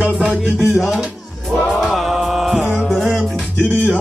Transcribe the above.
Gideon. Tell them it's Gideon.